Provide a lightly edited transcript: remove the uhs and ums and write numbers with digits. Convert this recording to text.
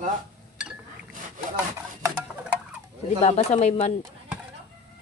Di ba? Basta may man.